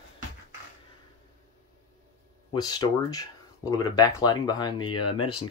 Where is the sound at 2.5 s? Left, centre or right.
Centre.